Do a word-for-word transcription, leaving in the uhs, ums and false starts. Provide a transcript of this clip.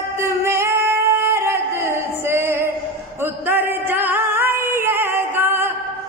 मेरे दिल से उतर जाइएगा।